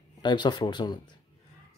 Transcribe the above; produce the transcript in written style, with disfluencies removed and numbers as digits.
Types of roads ఉన్నది.